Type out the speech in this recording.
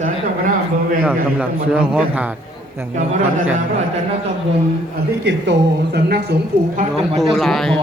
เจ้าคณะอำเภอแวง เจ้าตำรับเสือหัวขาดแห่งเมืองขอนแก่น พระอาจารย์นักบลอธิกิตโตสำนักสงฆ์ภูพระ หลวงปู่ลาย